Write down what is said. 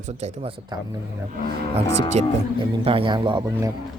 สนใจโทรมาสอบถามหนึ่งนะครับเอา17เบิ่งเดี๋ยวมินพายางหล่อเบิ่งนะครับ